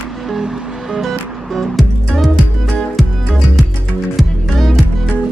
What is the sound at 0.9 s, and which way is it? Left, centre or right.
Music, centre.